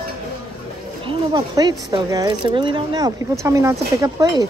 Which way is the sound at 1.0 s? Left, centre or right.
Centre.